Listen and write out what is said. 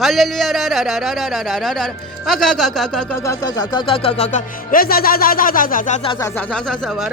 할렐루야 라라라라라라라라 아가가가가가가가가가가가가 에사사사사사사사사사사사사.